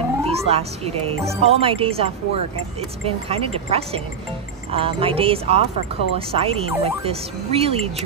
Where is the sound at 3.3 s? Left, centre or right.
Centre.